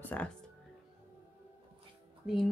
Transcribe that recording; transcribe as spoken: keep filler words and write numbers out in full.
Obsessed. The